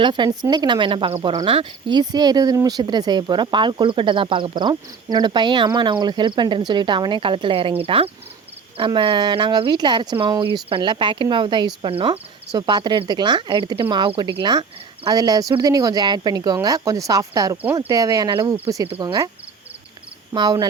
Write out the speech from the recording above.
Hello friends, இன்றைக்கி நம்ம என்ன பார்க்க போகிறோம்னா ஈஸியாக 20 நிமிஷத்தில் செய்ய போகிற பால் கொழுக்கட்டை தான் பார்க்க போகிறோம். என்னோடய பையன் அம்மா நான் உங்களுக்கு ஹெல்ப் பண்ணுறேன்னு சொல்லிட்டு அவனே களத்தில் இறங்கிட்டான். நாங்கள் வீட்டில் அரைச்ச மாவு யூஸ் பண்ணல, பேக்கெட் மாவு தான் யூஸ் பண்ணோம். ஸோ பாத்திரம் எடுத்துக்கலாம். எடுத்துகிட்டு மாவு கொட்டிக்கலாம். அதில் சுடுதண்ணி கொஞ்சம் ஆட் பண்ணிக்கோங்க, கொஞ்சம் சாஃப்டாக இருக்கும். தேவையான அளவு உப்பு சேர்த்துக்கோங்க. மாவு.